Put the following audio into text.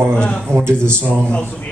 I want to do this song.